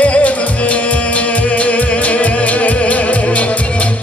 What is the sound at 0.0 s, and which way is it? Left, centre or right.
Music, left.